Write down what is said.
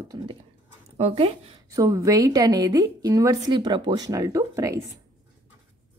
అవుతుంది. Okay, so wait అనేది inversely proportional to price.